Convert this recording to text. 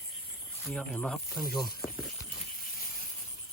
นี่ครับเห็นไหมครับท่านผู้ชม